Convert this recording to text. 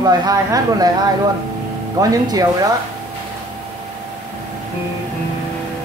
Lời hai, hát luôn lời hai luôn. Có những chiều rồi đó.